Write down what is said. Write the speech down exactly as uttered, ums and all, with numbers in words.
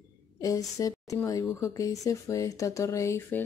El séptimo dibujo que hice fue esta torre Eiffel.